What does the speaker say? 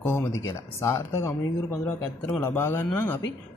කොහොමද කියලා. සාර්ථක අමු ඉඟුරු පඳුරක් ඇත්තටම ලබා ගන්න නම් අපි